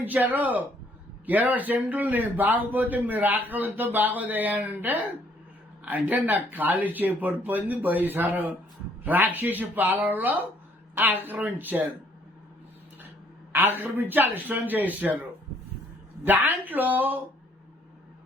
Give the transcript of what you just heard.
ఆక్రమించారు. 20 సెంట్లు నేను బాగపోతే మీరు ఆక్రమితో బాగోదయ్యానంటే, అంటే నాకు ఖాళీ చేపడిపోయింది. వైఎస్ఆర్ రాక్షసి పాలనలో ఆక్రమించారు. ఆక్రమించి అరిష్టం చేశారు. దాంట్లో.